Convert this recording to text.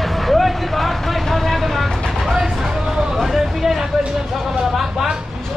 ওই বাঘ মাই খাওয়া আগে বাঘ। পিটাই না করে দিলাম সকালবেলা বাঘ বাঘ।